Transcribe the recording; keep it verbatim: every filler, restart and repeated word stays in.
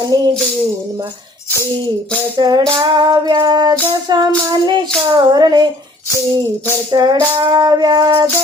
ધૂનમાં. શ્રીફળ ચડાવ્યા દશામાને શરણે, શ્રીફળ ચડાવ્યા.